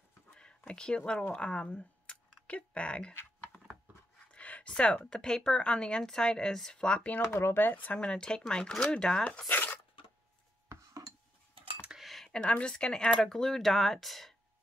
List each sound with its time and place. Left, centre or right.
0.3 s speech: left
4.3 s a sound: left
5.0 s speech: centre
6.8 s speech: left
7.3 s speech: left
7.6 s speech: left
8.0 s speech: left
9.5 s a sound: left
12.0 s a sound: centre
12.3 s speech: left; by 14.3 s centre